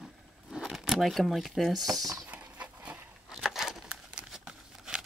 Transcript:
I like them like this.